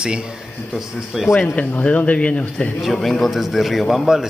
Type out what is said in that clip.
Sí, entonces estoy Cuéntenos, ¿de dónde viene usted? Yo vengo desde Riobamba,